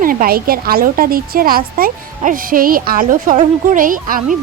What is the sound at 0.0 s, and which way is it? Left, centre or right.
A woman's voice, right.